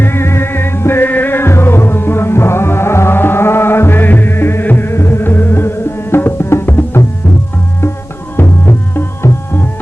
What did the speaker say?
دیو سنبھالے۔